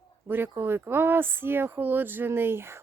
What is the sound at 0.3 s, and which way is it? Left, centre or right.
Speech, right.